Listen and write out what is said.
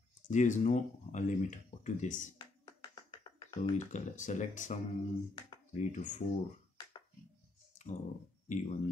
There is no limit to this. So we'll select some 3 to 4 or even.